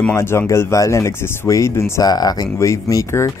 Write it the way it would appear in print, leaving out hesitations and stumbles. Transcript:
Yung mga jungle val na nagsisway dun sa aking wave maker.